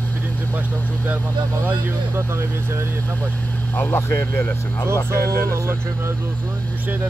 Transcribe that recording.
Birinci başlamışıq dərmanlamağa, yığımı da Tağıyev Elsəvərin yerindən başlayır. Allah xeyirli eləsin. Allah xeyirli Çox sağ ol, eləsin. Allah köməyiniz olsun. Yüksək.